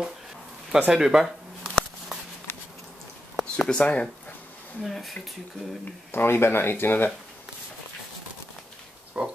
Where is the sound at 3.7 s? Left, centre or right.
Left.